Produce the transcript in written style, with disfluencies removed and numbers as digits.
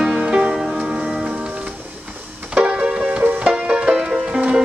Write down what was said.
(no speech)